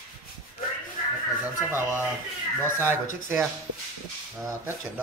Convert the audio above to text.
Bây giờ em sẽ vào đo size của chiếc xe và test chuyển động.